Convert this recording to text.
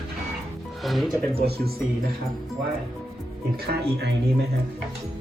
ตรงนี้จะเป็นตัว QC นะครับ ว่าเห็นค่า EI นี้ไหมฮะ